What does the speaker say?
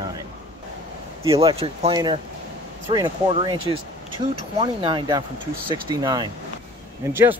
The electric planer, 3¼ inches, $229 down from $269. And just